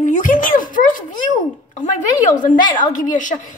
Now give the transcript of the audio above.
You can be the first view of my videos, and then I'll give you a shout.